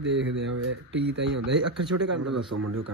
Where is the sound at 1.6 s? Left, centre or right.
Right.